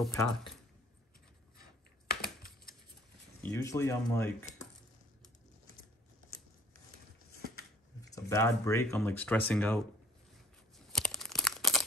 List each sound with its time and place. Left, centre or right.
0.0 s speech: centre
3.4 s speech: centre
7.3 s a sound: left
8.0 s speech: centre
10.9 s crunch: centre